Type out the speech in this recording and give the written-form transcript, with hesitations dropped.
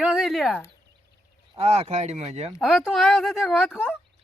ક્યાં થઈ લ્યા? આ ખાડીમાં જેમ. હવે તું આવ્યો છે તે એક વાત કહું.